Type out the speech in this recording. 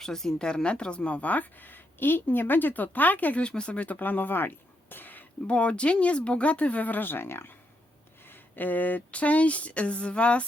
Przez internet, rozmowach i nie będzie to tak, jak żeśmy sobie to planowali, bo dzień jest bogaty we wrażenia. Część z Was